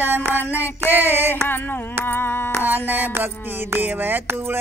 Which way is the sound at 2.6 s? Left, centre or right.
Right.